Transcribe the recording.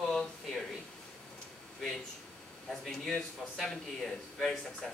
Theory, which has been used for 70 years very successfully.